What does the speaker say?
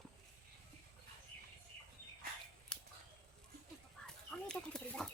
আমি তো খাইতে পারি না।